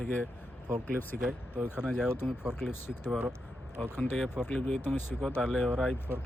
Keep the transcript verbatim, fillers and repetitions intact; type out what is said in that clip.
থেকে ফরক্লিফট শেখায়, তো ওইখানে যাও, তুমি ফরক্লিফট শিখতে পারো। ওখান থেকে ফরক্লিফট যদি তুমি শিখো, তাহলে ওরাই ফরক্লিফট।